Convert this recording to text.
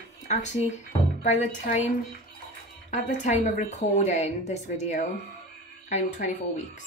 Actually, at the time of recording this video, I'm 24 weeks.